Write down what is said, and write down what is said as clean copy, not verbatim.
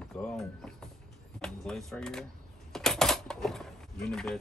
Go. These lights right here. Unibits.